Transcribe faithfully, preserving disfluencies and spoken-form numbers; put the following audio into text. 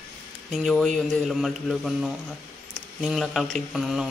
நீங்கள் ஓய் வந்து இதில் மல்டிப்ளை பண்ணணும், நீங்களாக கால்குலேட் பண்ணணும்லாம்.